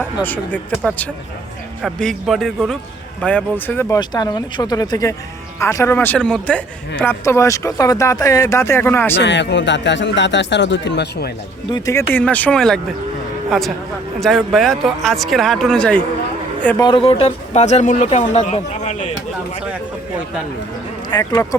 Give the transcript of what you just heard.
দর্শক দেখতে পাচ্ছেন বিগ বডির গরু। ভাইয়া বলছে যে বয়সটা আনুমানিক 17 থেকে 18 মাসের মধ্যে প্রাপ্তবয়স্ক, তবে দাঁতে এখনো আসেনি। না, এখনো দাঁতে আসেন, দাঁতে আসতে আরো 2-3 মাস সময় লাগবে। 2 থেকে 3 মাস সময় লাগবে। আচ্ছা, যাই হোক ভাইয়া, তো আজকের হাট অনুযায়ী এ বড় গরুটার বাজার মূল্য কেমন রাখবেন? দাম 145। 1 লক্ষ।